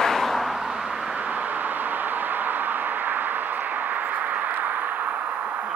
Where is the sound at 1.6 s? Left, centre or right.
Right.